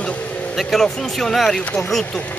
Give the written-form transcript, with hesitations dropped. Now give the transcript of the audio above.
De que los funcionarios corruptos.